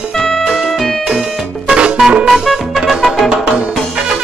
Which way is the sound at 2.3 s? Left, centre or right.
Centre.